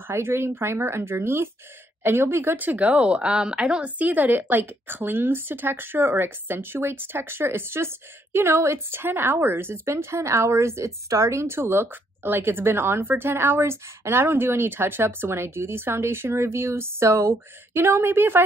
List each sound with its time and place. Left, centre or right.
0.1 s speech: right; by 3.9 s centre
4.0 s speech: right